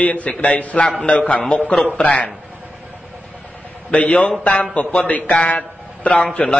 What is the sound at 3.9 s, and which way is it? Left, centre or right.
A man's voice, left.